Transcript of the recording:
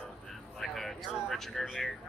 And like I told Richard earlier,